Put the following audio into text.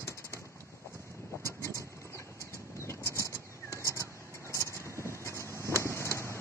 (no speech)